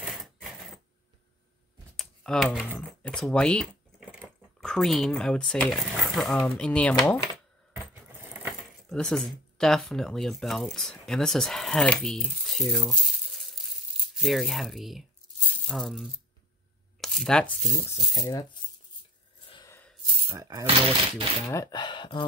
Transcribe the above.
It's white cream, I would say, enamel. But this is definitely a belt, and this is heavy too. Very heavy. That stinks. Okay, that's... I don't know what to do with that.